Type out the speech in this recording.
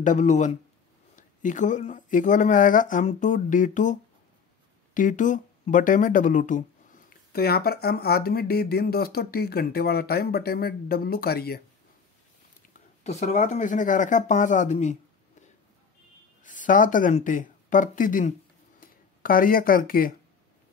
W1 equal में आएगा M2 D2 T2 बटे में W2। तो यहाँ पर M आदमी, D दिन दोस्तों, T घंटे वाला टाइम बटे में W कार्य। तो शुरुआत में इसने कह रखा है 5 आदमी 7 घंटे प्रतिदिन कार्य करके।